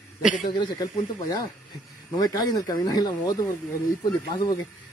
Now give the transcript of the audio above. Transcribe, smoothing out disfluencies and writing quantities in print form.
Ya que tengo que ir a checar el punto para allá. No me caguen el camino ahí en la moto porque ahí pues le paso porque.